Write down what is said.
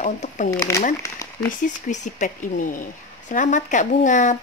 Untuk pengiriman Wishy Squishy Pet ini. Selamat Kak Bunga.